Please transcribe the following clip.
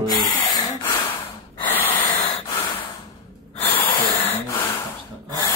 Touch that up.